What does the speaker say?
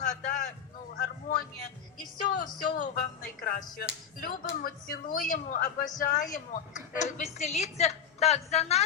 Да, ну, гармонія і всього-всього вам найкращого. Любимо, цілуємо, обожаємо, веселіться. Так, за нас.